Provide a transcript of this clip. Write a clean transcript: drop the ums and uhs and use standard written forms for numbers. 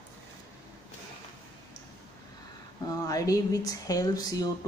ID which helps you to.